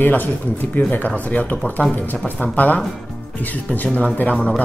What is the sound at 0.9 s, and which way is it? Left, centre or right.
Speech, left.